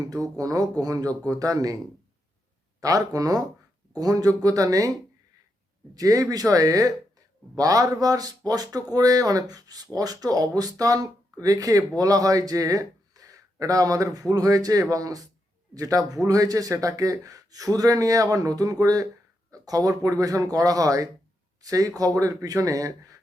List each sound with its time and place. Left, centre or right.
0.1 s speech: right
2.8 s speech: right
5.9 s speech: right